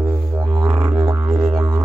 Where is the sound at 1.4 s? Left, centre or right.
Right.